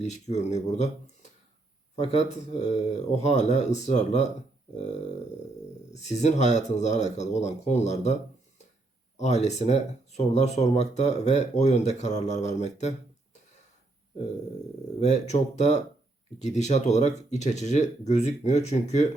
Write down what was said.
İlişki görünüyor burada. Fakat o hala ısrarla sizin hayatınızla alakalı olan konularda ailesine sorular sormakta ve o yönde kararlar vermekte. Ve çok da gidişat olarak iç açıcı gözükmüyor. Çünkü